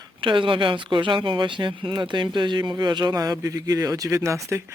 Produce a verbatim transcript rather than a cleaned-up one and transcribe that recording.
Wczoraj rozmawiałam z koleżanką właśnie na tej imprezie i mówiła, że ona robi Wigilię o dziewiętnastej.